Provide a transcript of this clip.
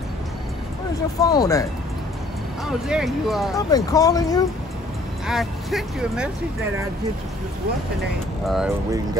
Where's your phone at? Oh, there you are. I've been calling you. I sent you a message that I just what's the name? All right, we